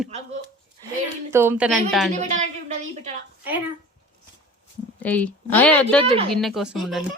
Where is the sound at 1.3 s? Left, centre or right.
Centre.